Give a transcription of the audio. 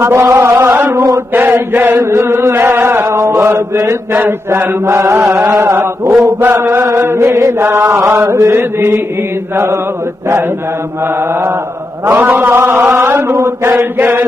رمضان تجلى وابتسما، طوبى للعبد إذا اغتنما. رمضان تجلى.